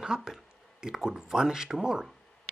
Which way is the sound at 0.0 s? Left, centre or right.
Centre.